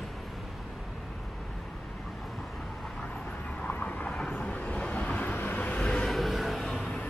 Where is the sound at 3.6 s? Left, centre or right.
Left.